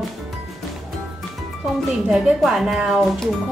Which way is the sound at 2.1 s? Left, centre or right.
Centre.